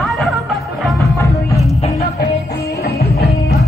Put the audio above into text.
బతుకమ్మను ఇంటిలో పేర్చి.